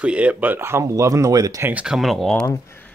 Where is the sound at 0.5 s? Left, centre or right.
Right.